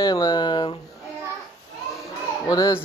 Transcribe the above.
Jalen, what is